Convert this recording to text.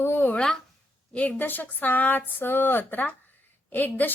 16, 1 दशक 7 17, 1 दशक.